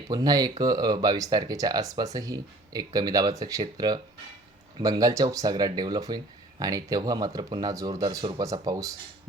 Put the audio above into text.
पुन्हा एक 22 तारखेच्या आसपासही एक कमी दाबाचं क्षेत्र बंगालच्या उपसागरात डेव्हलप होईल आणि तेव्हा मात्र पुन्हा जोरदार स्वरूपाचा पाऊस.